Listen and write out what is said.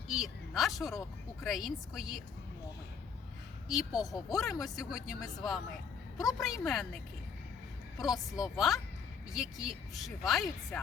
І наш урок української мови. І поговоримо сьогодні ми з вами про прийменники, про слова, які вживаються.